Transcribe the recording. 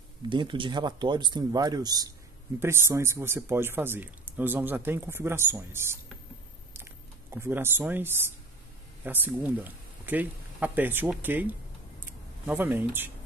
Dentro de relatórios tem várias impressões que você pode fazer. Nós vamos até em configurações. Configurações é a segunda, ok? Aperte o OK novamente.